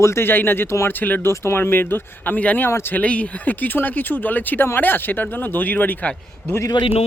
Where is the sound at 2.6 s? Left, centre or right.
Left.